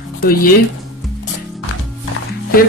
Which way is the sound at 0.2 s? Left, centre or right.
Left.